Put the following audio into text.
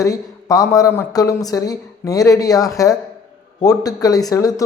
சரி, பாமர மக்களும் சரி, நேரடியாக ஓட்டுக்களை செலுத்தும்.